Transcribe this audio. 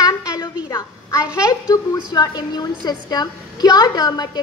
Am aloe vera. I help to boost your immune system, cure dermatitis.